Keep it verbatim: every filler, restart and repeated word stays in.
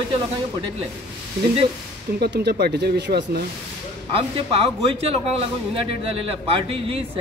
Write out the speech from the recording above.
गोंयच्या लोकांक फटयतले. तुमकां तुमकां तुमच्या पार्टीचेर विश्वास ना? आमचे हांव गोंयच्या लोकांक लागून युनायटेड जालेले पार्टी ही.